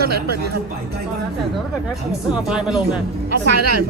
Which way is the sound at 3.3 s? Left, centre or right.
Right.